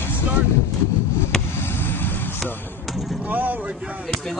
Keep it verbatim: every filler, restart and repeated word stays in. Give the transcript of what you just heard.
Start. So. Oh my god. It's been.